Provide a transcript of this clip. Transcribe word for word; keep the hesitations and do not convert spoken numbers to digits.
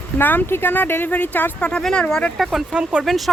নাম, ঠিকানা, delivery charge পাঠাবেন আর অর্ডারটা কনফার্ম করবেন।